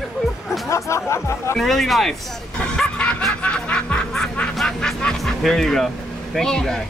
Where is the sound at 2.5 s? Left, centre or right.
Centre.